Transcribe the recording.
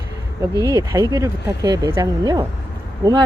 여기 다육이를 부탁해 매장은요,